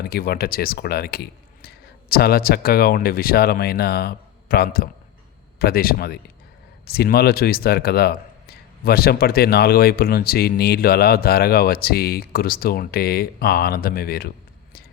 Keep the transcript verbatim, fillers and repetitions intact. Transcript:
వంట చేసుకోవడానికి చాలా చక్కగా ఉండే విశాలమైన ప్రాంతం, ప్రదేశం అది. సినిమాలో చూపిస్తారు కదా, వర్షం పడితే నాలుగు వైపుల నుంచి నీళ్ళు అలా ధారగా వచ్చి కురుస్తూ ఉంటే ఆ ఆనందమే వేరు.